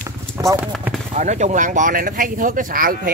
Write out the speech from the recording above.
Nói chung là con bò này nó thấy cái thước nó sợ thì.